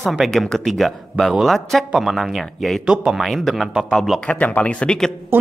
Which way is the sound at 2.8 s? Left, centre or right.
Centre.